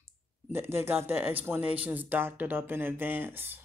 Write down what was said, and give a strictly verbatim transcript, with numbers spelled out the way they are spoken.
They, they got their explanations doctored up in advance.